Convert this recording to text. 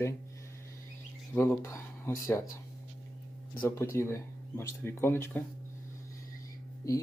День вилуп гусят. Запотіли, бачите, віконечка. І